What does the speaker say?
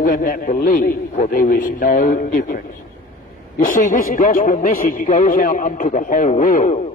Them that believe, for there is no difference. You see, this gospel message goes out unto the whole world.